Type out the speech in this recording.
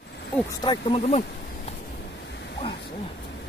Strike teman-teman. Wah, saya.